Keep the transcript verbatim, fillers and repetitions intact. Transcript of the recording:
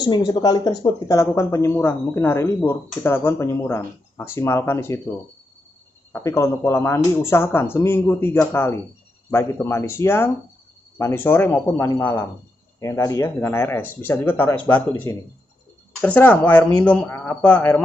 Seminggu satu kali tersebut kita lakukan penyemuran. Mungkin hari libur kita lakukan penyemuran, maksimalkan di situ. Tapi kalau untuk pola mandi, usahakan seminggu tiga kali, baik itu mandi siang, mandi sore maupun mandi malam. Yang tadi ya, dengan air es. Bisa juga taruh es batu di sini. Terserah mau air minum apa air.